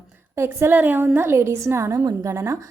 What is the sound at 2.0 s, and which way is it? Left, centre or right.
Speech, right.